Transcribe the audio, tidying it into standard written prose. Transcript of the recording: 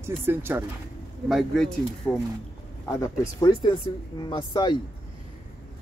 Century, migrating from other places. For instance, Masai.